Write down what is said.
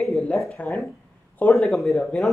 Your left hand, hold like a mirror. We're not